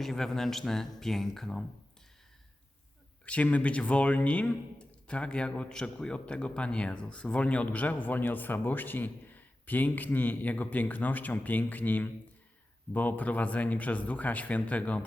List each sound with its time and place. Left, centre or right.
0.0 s speech: centre
3.2 s speech: centre